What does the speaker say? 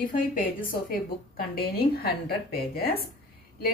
5 pages of a book containing 100 pages.